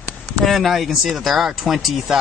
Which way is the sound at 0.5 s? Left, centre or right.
Centre.